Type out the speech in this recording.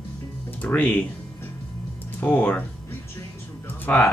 3, 4, 5.